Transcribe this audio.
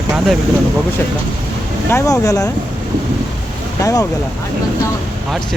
कांदा आहे मित्रांनो, बघू शकता. काय भाव गेला रे? काय भाव गेला? 800.